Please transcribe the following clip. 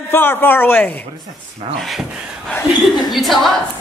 Far, far away. What is that smell? You tell us.